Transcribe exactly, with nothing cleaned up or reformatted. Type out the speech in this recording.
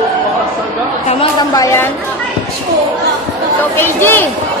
Tama ang tambayan. So, K G!